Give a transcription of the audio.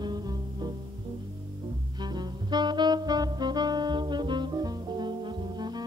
(no speech)